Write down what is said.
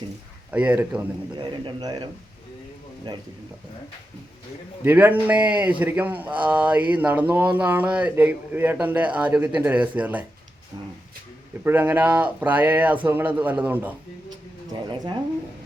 5000ഒക്കെ വന്നിട്ടുണ്ട്. 5000 2000 അടിച്ചിട്ടുണ്ട്. ദിവ്യേട്ടനെ ശരിക്കും ഈ നടന്നു പോകുന്നതാണ് രവിയേട്ടന്റെ ആരോഗ്യത്തിന്റെ രഹസ്യം അല്ലേ? ഇപ്പോഴങ്ങനെ പ്രായമായ അസുഖങ്ങൾ വല്ലതും ഉണ്ടോ? ചില.